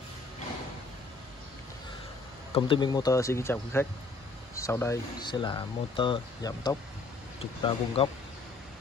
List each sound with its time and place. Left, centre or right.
2.5 s speech: centre